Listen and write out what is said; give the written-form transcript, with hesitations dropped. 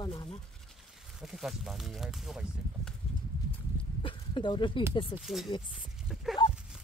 안 해? 이렇게까지 많이 할 필요가 있을까? 너를 위해서 준비했어.